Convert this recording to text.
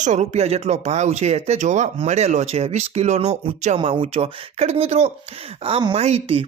રૂપિયા જેટલો ભાવ છે તે જોવા મળેલો છે, 20 કિલોનો ઊંચામાં ઊંચો. ખેડૂત મિત્રો, આ માહિતી.